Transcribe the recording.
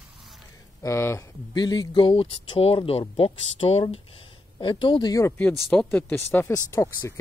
Billy goat thorn or boxthorn. And all the Europeans thought that this stuff is toxic.